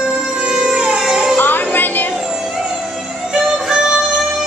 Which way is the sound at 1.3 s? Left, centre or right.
Left.